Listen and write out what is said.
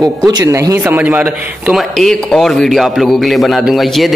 कुछ नहीं समझ में आ रहा तो मैं एक और वीडियो आप लोगों के लिए बना दूंगा। ये।